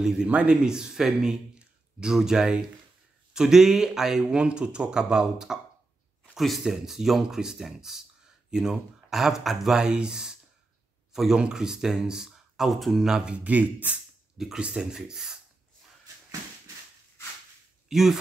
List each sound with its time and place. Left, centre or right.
0.3 s speech: right
6.3 s a man's voice: centre
11.3 s speech: centre
13.1 s speech: centre
13.4 s speech: right
14.6 s speech: centre
17.8 s speech: centre